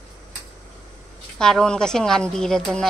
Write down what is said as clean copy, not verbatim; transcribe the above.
ꯀꯥꯔꯣꯟꯒꯁꯦ ꯉꯥꯟꯕꯤꯔꯗꯅ।